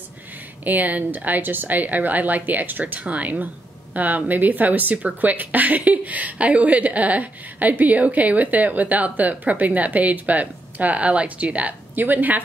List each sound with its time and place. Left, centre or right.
0.7 s a woman's voice: right